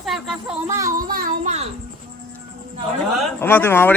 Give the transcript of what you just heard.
ওমা, তুমি মামা।